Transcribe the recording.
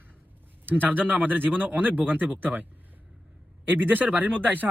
যার জন্য আমাদের জীবনে অনেক ভোগান্তি ভুগতে হয়। এই বিদেশের বাড়ির মধ্যে আইসা।